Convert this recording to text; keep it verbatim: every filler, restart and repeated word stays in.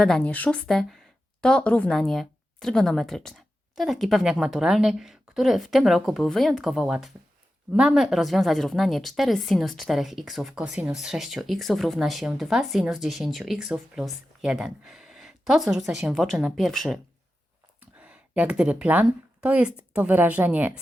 Zadanie szóste to równanie trygonometryczne. To taki pewniak maturalny, który w tym roku był wyjątkowo łatwy. Mamy rozwiązać równanie cztery sinus czterech x cosinus sześciu x równa się dwa sinus dziesięciu x plus jeden. To, co rzuca się w oczy na pierwszy jak gdyby plan, to jest to wyrażenie.